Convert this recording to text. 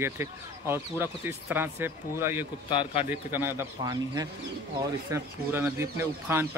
गए थे। और पूरा कुछ इस तरह से पूरा ये गुप्तार घाट कितना ज़्यादा पानी है और इसमें पूरा नदी अपने उफान पर।